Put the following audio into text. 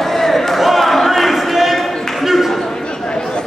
One green stick, neutral.